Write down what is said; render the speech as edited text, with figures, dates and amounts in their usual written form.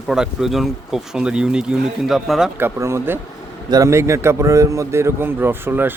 Product প্রয়োজন, খুব সুন্দর ইউনিক ইউনিক কিন্তু আপনারা কাপড়ের মধ্যে, যারা ম্যাগনেট কাপড়ের মধ্যে এরকম ড্রপ শোল্ডার।